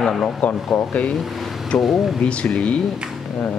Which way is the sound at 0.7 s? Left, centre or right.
Left.